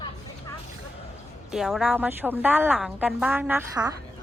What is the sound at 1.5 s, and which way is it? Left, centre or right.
A woman's voice, centre.